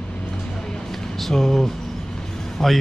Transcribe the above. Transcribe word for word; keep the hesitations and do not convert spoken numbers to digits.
So.